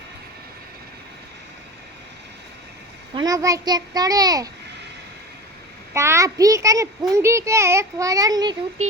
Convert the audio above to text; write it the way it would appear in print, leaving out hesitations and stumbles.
ઘણા ભાઈ ચેક તળે. તા ભી તને પૂંડી છે એક વરણની તૂટી.